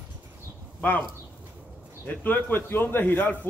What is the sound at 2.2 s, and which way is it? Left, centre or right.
A man's voice, left.